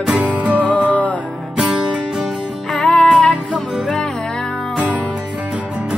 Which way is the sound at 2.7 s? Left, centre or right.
Left.